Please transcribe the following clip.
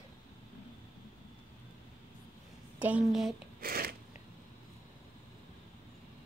Dang it.